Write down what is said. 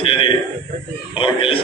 ಸೇರಿ ಅವ್ರು.